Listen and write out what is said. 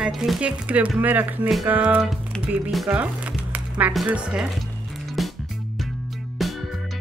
I think ये crib में रखने का बेबी का मैट्रेस है।